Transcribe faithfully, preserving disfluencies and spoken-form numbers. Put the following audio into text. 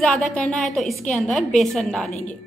ज़्यादा करना है तो इसके अंदर बेसन डालेंगे।